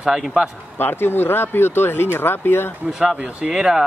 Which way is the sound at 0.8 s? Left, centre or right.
Left.